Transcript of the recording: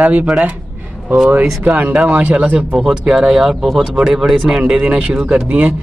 भी पड़ा है और इसका अंडा माशाल्लाह से बहुत प्यारा है यार, बहुत बड़े बड़े इसने अंडे देना शुरू कर दिए हैं।